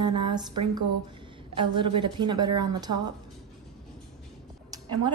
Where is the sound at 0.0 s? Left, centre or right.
Centre.